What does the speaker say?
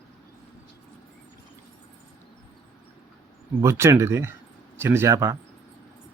బొచ్చండి ఇది, చిన్న చేప.